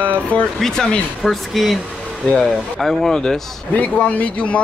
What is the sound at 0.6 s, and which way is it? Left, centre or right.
Speech, centre.